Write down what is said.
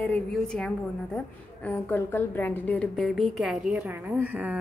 Review ചെയ്യാൻ പോകുന്നത് കൊൽക്കൽ ബ്രാൻഡിന്റെ ഒരു ബേബി കാരിയറാണ്.